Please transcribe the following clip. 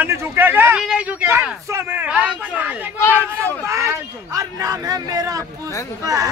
नहीं झुकेगा, नहीं झुकेगा। 500 में, 500 में, 500 में। और नाम है मेरा पुष्पा।